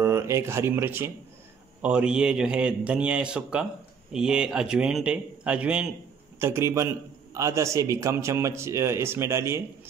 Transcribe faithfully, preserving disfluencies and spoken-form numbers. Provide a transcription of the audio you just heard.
एक हरी मिर्च है और ये जो है धनिया है सुक्का, ये अजवाइन है। अजवाइन तकरीबन आधा से भी कम चम्मच इसमें डालिए।